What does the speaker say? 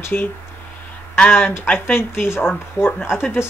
And I think these are important. I think this